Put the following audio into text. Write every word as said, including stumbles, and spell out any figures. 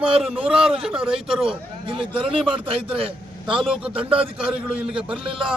ಸುಮಾರು ನೂರಾರು ಜನ ರೈತರು ಇಲ್ಲಿ ಧರಣಿ ಮಾಡ್ತಾ ಇದ್ರೆ ತಾಲೂಕು ದಂಡಾಧಿಕಾರಿಗಳು ಇಲ್ಲಿಗೆ ಬರಲಿಲ್ಲ.